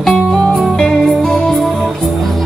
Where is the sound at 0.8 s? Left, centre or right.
Centre.